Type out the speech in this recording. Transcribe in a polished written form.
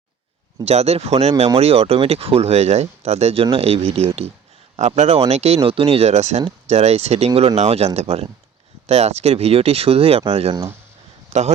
যাদের ফোনের memory automatic ফুল হয়ে যায় তাদের জন্য এই ভিডিওটি। আপনারা অনেকেই নতুন ইউজার আছেন যারা এই সেটিংগুলো নাও জানতে পারেন, তাই আজকের ভিডিওটি শুধুই আপনার জন্য। তাহলে।